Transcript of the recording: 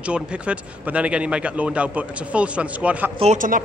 Jordan Pickford, but then again he might get loaned out. But it's a full strength squad. Thoughts on that,